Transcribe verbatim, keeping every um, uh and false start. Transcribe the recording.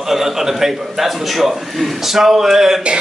On, on the paper, that's for sure. So. Uh,